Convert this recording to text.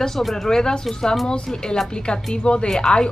Sobre ruedas usamos el aplicativo de